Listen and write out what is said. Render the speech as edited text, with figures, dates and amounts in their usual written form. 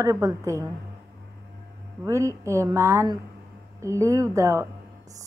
Horrible thing. Will a man leave the